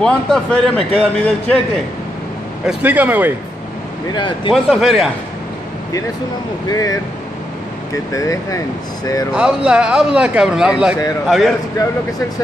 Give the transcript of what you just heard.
¿Cuánta feria me queda a mí del cheque? Explícame, güey. Mira, ¿cuánta feria? Tienes una mujer que te deja en cero. Habla, habla, cabrón, habla. En cero. Abierto. ¿Sabes lo que es el cero?